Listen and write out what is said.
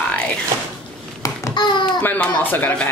My mom also got a bag.